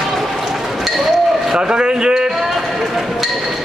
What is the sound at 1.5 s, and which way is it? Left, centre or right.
Speech, right.